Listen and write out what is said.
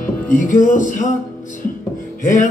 Eagles hunt.